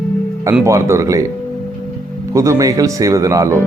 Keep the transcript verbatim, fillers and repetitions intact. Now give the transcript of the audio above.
அன்பார்ந்தவர்களே, புதுமைகள் செய்வதனாலோ.